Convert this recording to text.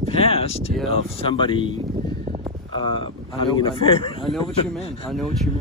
Past of somebody having an affair. I know what you mean. I know what you mean.